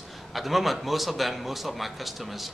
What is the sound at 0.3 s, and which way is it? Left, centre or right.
A man's voice, centre.